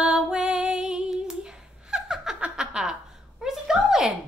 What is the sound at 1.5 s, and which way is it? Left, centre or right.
Laughter, centre.